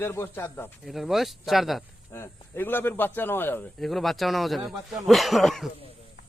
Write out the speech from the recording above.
এটার বয়স 4 দাঁত। এটার বয়স 4 দাঁত। হ্যাঁ, এগুলো ফের বাচ্চা নেওয়া যাবে। এগুলো বাচ্চাও নেওয়া যাবে। হ্যাঁ, বাচ্চা নেওয়া যাবে।